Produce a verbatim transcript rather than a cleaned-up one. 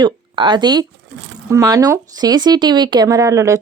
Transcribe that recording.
అది మను సీసీటీవీ కెమెరాలలో.